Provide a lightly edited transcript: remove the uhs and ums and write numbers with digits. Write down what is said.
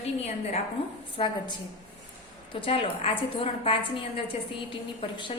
ની અંદર આપનું સ્વાગત છે. તો ચાલો, આજે ધોરણ 5ની અંદર જે સીઈટીની પરીક્ષા.